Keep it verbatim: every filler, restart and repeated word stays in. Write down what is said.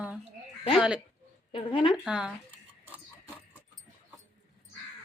చాలు. ఎక్కడికైనా. ఆ.